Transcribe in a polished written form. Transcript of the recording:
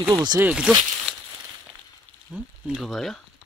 이거 보세요, 여기도. 응? 이거 봐요.